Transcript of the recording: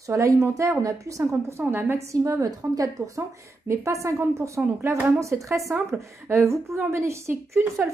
Sur l'alimentaire, on n'a plus 50%, on a maximum 34%, mais pas 50%. Donc là, vraiment, c'est très simple. Vous pouvez en bénéficier qu'une seule